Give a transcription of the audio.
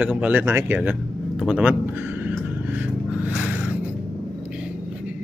Kembali naik ya teman-teman.